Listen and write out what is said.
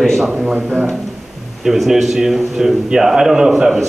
Something like that. It was news to you too? Yeah, I don't know if that was